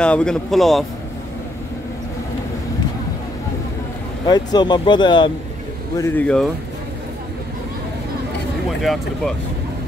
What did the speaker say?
We're gonna pull off. All right, so my brother, where did he go? He went down to the bus.